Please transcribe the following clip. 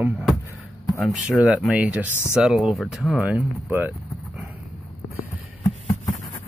I'm sure that may just settle over time, but.